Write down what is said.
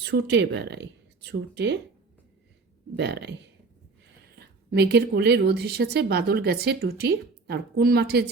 ছুটে বেড়াই, ছুটে বেড়াই। মেঘের কোলে রোদ হেসেছে, বাদল গেছে টুটি, আর কোন মাঠে।